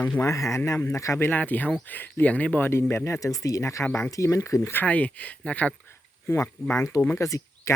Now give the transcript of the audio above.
หัวอาหารนำนะคะ เวลาที่เราเลี้ยงในบ่อดินแบบเนี้ยจั่งซี้นะคะ บางทีมันขึ้นไข่นะคะ ฮวกบางตัวมันก็สิ